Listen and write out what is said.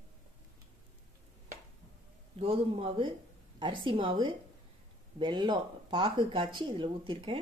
கோதுமை மாவு, அரிசி மாவு, வெல்லம் பாகு காய்ச்சி இதில் ஊற்றிருக்கேன்.